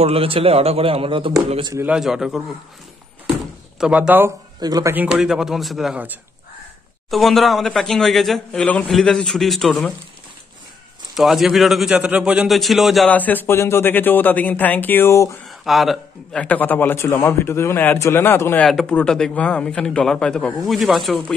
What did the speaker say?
বড় লোকের ছেলে অর্ডার করে, আমরা তো বড় লোকের ছেলে যে অর্ডার করবো। তো বাদ দাও, এগুলো প্যাকিং করি, তারপর তোমাদের সাথে দেখা হচ্ছে। তো বন্ধুরা আমাদের প্যাকিং হয়ে গেছে, এগুলো এখন ফেলে দিয়েছি ছুটি স্টোর রুমে। তো আজকে ভিডিওটা কিছু এতটা পর্যন্ত ছিল, যারা শেষ পর্যন্ত দেখেছো তাদের কিন্তু thank you. আর একটা কথা বলার ছিল, আমার ভিডিওতে যখন অ্যাড চলে না তখন অ্যাডটা পুরোটা দেখবো, হ্যাঁ আমি খানিক ডলার পাইতে পারবো, বুঝতে পারছো।